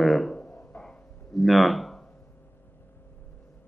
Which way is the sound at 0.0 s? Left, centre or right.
Centre.